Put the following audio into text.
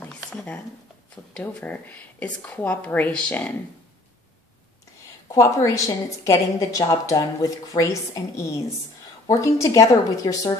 I see that flipped over, is cooperation. Cooperation is getting the job done with grace and ease, working together with your